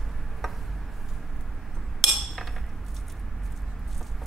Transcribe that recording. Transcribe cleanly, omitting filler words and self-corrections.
(no speech)